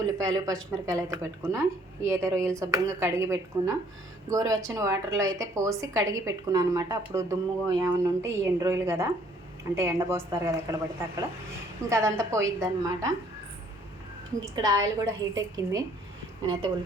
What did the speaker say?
ఉల్లిపాయలు పచ్చిమిరకాయలు అయితే పెట్టుకున్నా. ఇవి అయితే రొయ్యలు శుభ్రంగా కడిగి పెట్టుకున్నా. గోరువెచ్చని వాటర్లో అయితే పోసి కడిగి పెట్టుకున్నాను అనమాట. అప్పుడు దుమ్ము ఏమన్నా ఉంటే ఈ ఎండు రొయ్యలు కదా, అంటే ఎండబోస్తారు కదా ఎక్కడ పడితే అక్కడ, ఇంకా అదంతా పోయిద్ది అనమాట. ఇంక ఇక్కడ ఆయిల్ కూడా హీట్ ఎక్కింది. నేనైతే.